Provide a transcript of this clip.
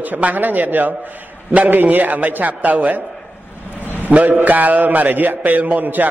ច្បាស់ណាញាតិញោម ដឹងគេញាក់អាមិនឆាប់ទៅហ៎ ដោយកាលមួយរយៈពេលមុនចឹង។